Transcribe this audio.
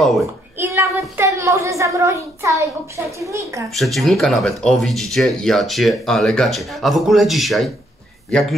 I nawet ten może zamrozić całego przeciwnika. Przeciwnika nawet. O, widzicie, ja cię, ale gacie. A w ogóle dzisiaj, jak już